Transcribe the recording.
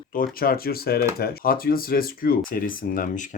Dodge Charger SRT. Hot Wheels Rescue serisindenmiş.